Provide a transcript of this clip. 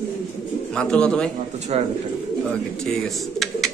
মাত্র কত ভাই? মাত্র 6000 টাকা। ওকে, ঠিক আছে।